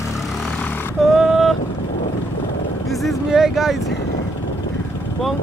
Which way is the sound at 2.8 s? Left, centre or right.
Centre.